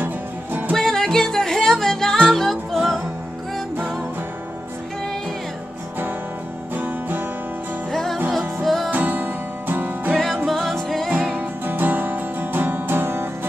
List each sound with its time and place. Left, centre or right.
0.0 s music: right
0.7 s music: centre
6.7 s music: right
7.9 s music: centre
8.9 s music: right
10.1 s music: centre
11.1 s music: right